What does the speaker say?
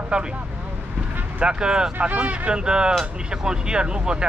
Lui. Dacă atunci când niște consilieri nu votează,